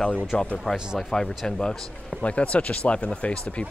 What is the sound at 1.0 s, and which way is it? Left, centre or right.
Speech, centre.